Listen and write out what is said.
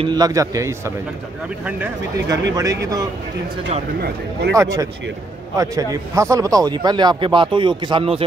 लग जाते हैं इस समय जी। लग जाते हैं। अभी ठंड है, अभी इतनी गर्मी बढ़ेगी तो 3 से 4 दिन में आ जाएगी। क्वालिटी बहुत अच्छी है। अच्छा जी, फसल बताओ जी, पहले आपके बात हुई हो किसानों से।